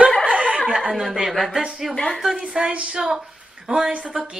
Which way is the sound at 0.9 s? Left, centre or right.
Centre.